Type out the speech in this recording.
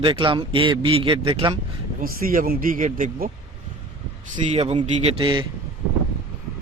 দেখলাম, A B gate দেখলাম, এখন সি এবং ডি গেট দেখব। সি এবং ডি গেটে।